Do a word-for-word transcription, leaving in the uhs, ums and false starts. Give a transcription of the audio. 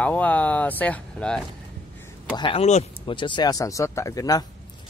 Áo uh, xe đấy của hãng luôn, một chiếc xe sản xuất tại Việt Nam.